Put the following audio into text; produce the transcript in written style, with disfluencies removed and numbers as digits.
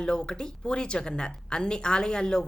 ఒకటి పూరి జగన్నాథ్. అన్ని ఆలయాల్లో.